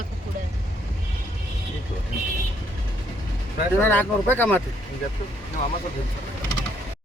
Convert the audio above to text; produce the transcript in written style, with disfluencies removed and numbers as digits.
400 ರೂಪಾಯಿ ಕಮಾತಿ. ನೀವು ಅಮ್ಮ ಸ್ವಲ್ಪ.